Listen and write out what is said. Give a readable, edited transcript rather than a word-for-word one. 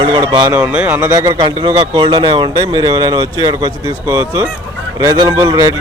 కోళ్ళు కూడా బాగానే ఉన్నాయి. అన్న దగ్గర కంటిన్యూగా కోళ్ళనే ఉంటాయి. మీరు ఎవరైనా వచ్చి ఇక్కడికి వచ్చి తీసుకోవచ్చు. రీజనబుల్ రేట్లు.